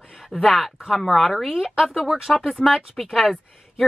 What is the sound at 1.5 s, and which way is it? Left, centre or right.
Speech, centre.